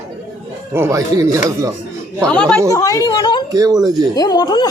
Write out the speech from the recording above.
তোমার বাইক থেকে নিয়ে আসলাম। আমার বাড়িতে হয়নি মটন। কে বলেছে? এ মটন।